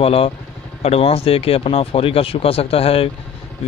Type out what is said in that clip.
वाला एडवांस दे के अपना फौरी घर शुरू कर सकता है।